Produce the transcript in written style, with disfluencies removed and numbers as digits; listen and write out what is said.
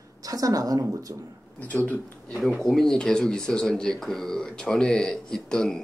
찾아 나가는 거죠. 근데 저도 이런 고민이 계속 있어서 이제 그 전에 있던.